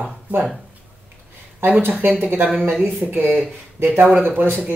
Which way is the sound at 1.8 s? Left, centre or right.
Right.